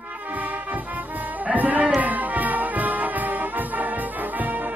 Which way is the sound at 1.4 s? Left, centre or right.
Right.